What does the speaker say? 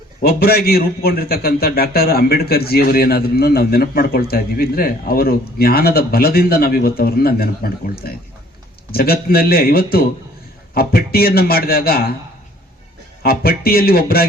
ಒಬ್ಬರಾಗಿ ರೂಪುಗೊಂಡಿರ್ತಕ್ಕಂಥ doctor Ambedkar G ಅವರು ಏನಾದ್ರೂ ನಾವು ನೆನಪು ಮಾಡ್ಕೊಳ್ತಾ ಇದೀವಿ ಅಂದ್ರೆ, ಅವರು ಜ್ಞಾನದ ಬಲದಿಂದ ನಾವು ಇವತ್ತು ಅವರನ್ನ ನೆನಪು ಮಾಡ್ಕೊಳ್ತಾ ಇದೀವಿ. ಜಗತ್ತಿನಲ್ಲೇ ಇವತ್ತು ಆ ಪಟ್ಟಿಯನ್ನ ಮಾಡಿದಾಗ ಆ ಪಟ್ಟಿಯಲ್ಲಿ ಒಬ್ಬರಾಗಿ.